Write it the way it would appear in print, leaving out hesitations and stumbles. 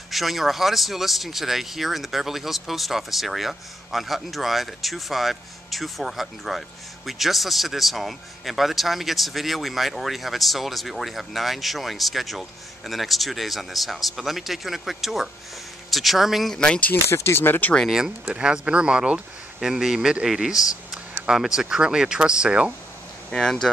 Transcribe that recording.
Showing you our hottest new listing today here in the Beverly Hills Post Office area on Hutton Drive at 2524 Hutton Drive. We just listed this home, and by the time it gets the video, we might already have it sold, as we already have 9 showings scheduled in the next 2 days on this house. But let me take you on a quick tour. It's a charming 1950s Mediterranean that has been remodeled in the mid-80s. It's currently a trust sale, and